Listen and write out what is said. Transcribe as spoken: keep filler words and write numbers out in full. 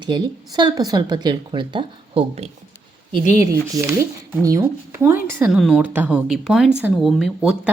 ರೀತಿಯಲ್ಲಿ ಸ್ವಲ್ಪ ಸ್ವಲ್ಪ ತಿಳ್ಕೊಳ್ತಾ ಹೋಗಬೇಕು. ಇದೇ ರೀತಿಯಲ್ಲಿ ನೀವು ಪಾಯಿಂಟ್ಸನ್ನು ನೋಡ್ತಾ ಹೋಗಿ, ಪಾಯಿಂಟ್ಸನ್ನು ಒಮ್ಮೆ ಓದ್ತಾ.